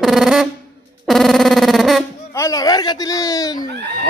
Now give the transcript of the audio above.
¡A la verga, Tilín!